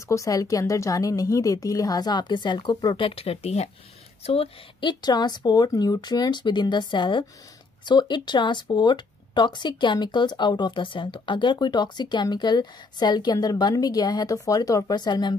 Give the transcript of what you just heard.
को सेल के अंदर जाने नहीं देती, लिहाजा आपके सेल को प्रोटेक्ट करती है। So it transport nutrients within the cell, so it transport toxic chemicals out of the cell. तो अगर कोई toxic chemical cell के अंदर बन भी गया है तो फौरी तौर पर सेल।